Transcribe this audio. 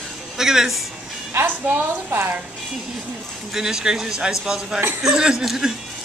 Look at this. Ice balls of fire. Goodness gracious, ice balls of fire.